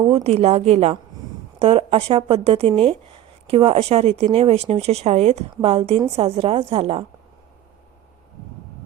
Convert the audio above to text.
दिला गेला. तर अशा पद्धतीने किंवा अशा रीतीने वैष्णवीच्या शाळेत बालदिन साजरा झाला.